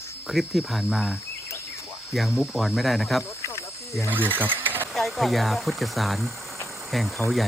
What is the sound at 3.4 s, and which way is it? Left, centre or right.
Cricket, left.